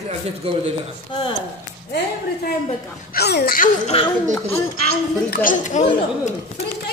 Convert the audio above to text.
ትገብሮ ደሊኻ? Every time በቃ። ፍሪጅ። ፍሪጅ።